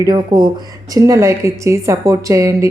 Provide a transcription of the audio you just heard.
వీడియోకు చిన్న లైక్ ఇచ్చి సపోర్ట్ చేయండి.